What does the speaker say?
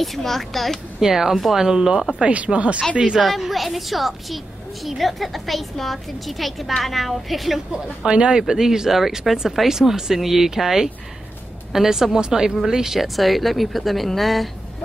Face mask though. Yeah, I'm buying a lot of face masks. Every time we're in a shop, she looks at the face masks and she takes about an hour picking them all up. I know, but these are expensive face masks in the UK. And there's some what's not even released yet, so let me put them in there.